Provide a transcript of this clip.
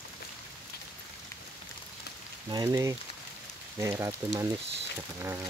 Nah, ini nih Ratu Manis. Nah,